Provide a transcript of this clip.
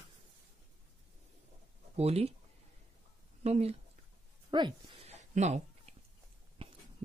Polynomial, right? Now